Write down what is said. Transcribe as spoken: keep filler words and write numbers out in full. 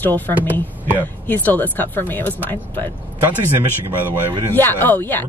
Stole from me. Yeah. He stole this cup from me. It was mine, but. Dante's in Michigan, by the way. We didn't say. Yeah, oh yeah.